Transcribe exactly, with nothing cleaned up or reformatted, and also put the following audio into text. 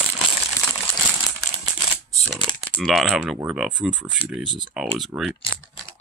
So not having to worry about food for a few days is always great.